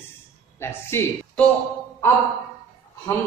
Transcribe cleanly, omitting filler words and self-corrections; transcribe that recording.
Let's see. तो अब हम